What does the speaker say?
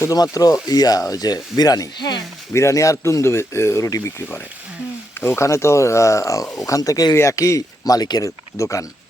শুধুমাত্র ওই যে বিরিয়ানি, বিরিয়ানি আর তন্দুরি রুটি বিক্রি করে। ওখানে তো ওখান থেকে ওই একই মালিকের দোকান।